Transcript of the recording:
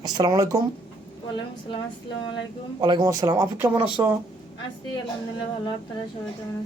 আসসালামু আলাইকুম। ওয়ালাইকুম আসসালাম, আসসালামু আলাইকুম। ওয়ালাইকুম আসসালাম। আপু কেমন আছো? আছি আলহামদুলিল্লাহ ভালো, আপনারা সবাই কেমন?